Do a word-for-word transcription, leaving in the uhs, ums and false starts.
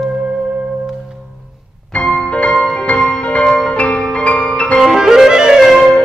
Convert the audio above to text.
(no speech)